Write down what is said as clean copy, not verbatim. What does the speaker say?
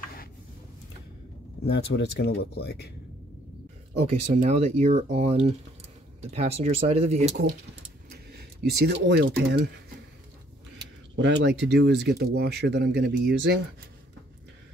And that's what it's going to look like. Okay, so now that you're on the passenger side of the vehicle, you see the oil pan. What I like to do is get the washer that I'm going to be using.